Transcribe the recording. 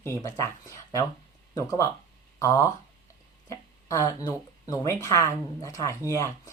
มาจ้ะแล้วหนูก็บอกอ๋อ หนูไม่ทานนะคะเฮีย